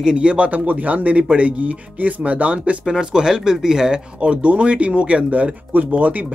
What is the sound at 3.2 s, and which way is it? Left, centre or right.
Speech, centre.